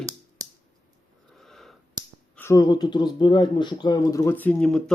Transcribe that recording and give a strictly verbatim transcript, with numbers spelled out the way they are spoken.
Що його тут розбирати? Ми шукаємо драгоцінні метали.